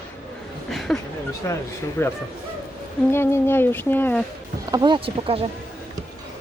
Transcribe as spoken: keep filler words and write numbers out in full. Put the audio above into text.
Nie, myślałem, że się obraca. Nie, nie, nie, już nie. A bo ja ci pokażę.